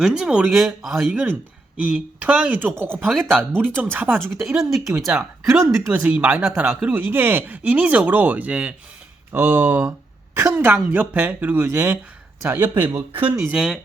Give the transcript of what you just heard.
왠지 모르게 아, 이거는 이 토양이 좀 꼽꼽하겠다, 물이 좀 잡아주겠다, 이런 느낌 있잖아. 그런 느낌에서 이 많이 나타나. 그리고 이게 인위적으로 이제 큰 강 옆에, 그리고 이제 자, 옆에 뭐 큰 이제.